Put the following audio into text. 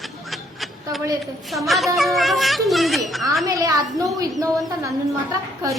ತಗೊಳ್ಳಿ ಅತ್ತೆ, ಸಮಾಧಾನ ಆಗೋಷ್ಟು ನುಂಗಿ. ಆಮೇಲೆ ಅದ್ ನೋವು ಇದ್ ನೋವು ಅಂತ ನನ್ನನ್ನು ಮಾತ್ರ ಕರಿ.